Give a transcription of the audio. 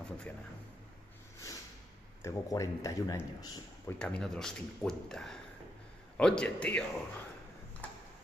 No funciona. Tengo 41 años. Voy camino de los 50. Oye, tío.